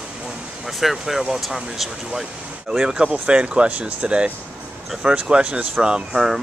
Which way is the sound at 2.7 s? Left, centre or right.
Centre.